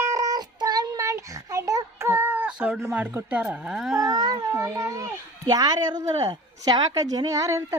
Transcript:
ಸೊಡ್ಲು ಮಾಡಿಕೊಟ್ಟಾರ. ಯಾರು ಎರದ್ರ? ಸೇವಾಕಜ್ಜೇನು ಯಾರು ಹೇಳ್ತಾರ?